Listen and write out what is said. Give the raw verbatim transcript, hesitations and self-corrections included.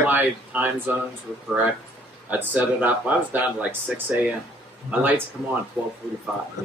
My time zones were correct. I'd set it up. I was down to like six A M. My lights come on twelve forty-five.